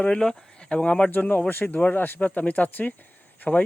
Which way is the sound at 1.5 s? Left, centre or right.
Left.